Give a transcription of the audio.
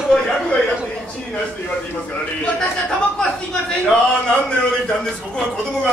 は役がやって一理なしと言われていますからね。私はタバコは吸いません。じゃあ何の用で来たんです。ここは子供が。